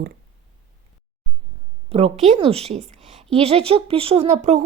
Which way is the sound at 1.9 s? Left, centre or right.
Right.